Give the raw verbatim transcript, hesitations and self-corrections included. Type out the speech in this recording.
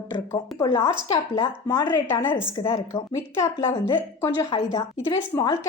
இருக்கும். இப்போ லார்ஜ் கேப்ல மாடரேட்டான ரிஸ்க் தான் இருக்கும். மிட் கேப்ல வந்து கொஞ்சம் ஹை தான். இதுவே ஸ்மால்.